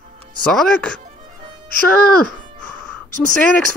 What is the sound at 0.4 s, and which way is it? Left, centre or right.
Speech, centre.